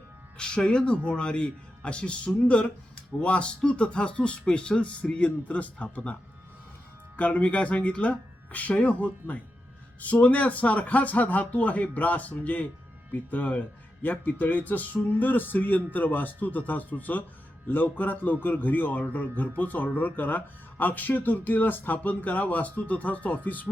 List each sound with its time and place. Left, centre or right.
0.3 s speech: centre
7.2 s speech: left